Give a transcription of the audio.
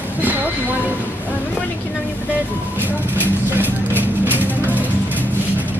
Слушай, а вот маленький. А, ну маленькие нам не подойдут.